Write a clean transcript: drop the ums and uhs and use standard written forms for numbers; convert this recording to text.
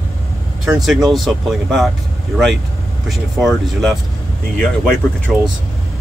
Turn signals, so pulling it back, your right, pushing it forward is your left. And you got your wiper controls.